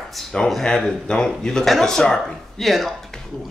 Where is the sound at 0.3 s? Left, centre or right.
Centre.